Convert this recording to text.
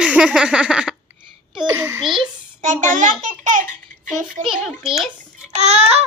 2 rupees, 50 rupees.